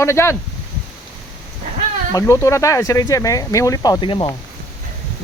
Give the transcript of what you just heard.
Na dyan. Magluto na tayo. Si Richie, may huli pa. Oh, tingnan mo.